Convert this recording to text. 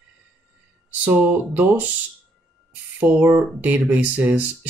So those four databases